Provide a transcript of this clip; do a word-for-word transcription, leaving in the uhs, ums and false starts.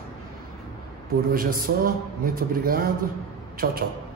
Por hoje é só, muito obrigado, tchau, tchau.